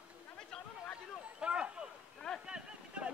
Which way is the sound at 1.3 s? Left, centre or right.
Right.